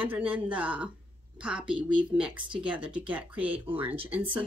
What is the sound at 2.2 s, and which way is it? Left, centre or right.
A woman's voice, centre.